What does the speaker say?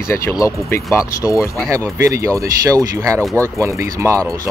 At your local big box stores. I have a video that shows you how to work one of these models.